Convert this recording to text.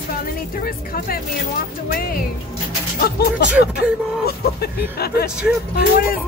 And then he threw his cup at me and walked away. The chip came off! The chip came What is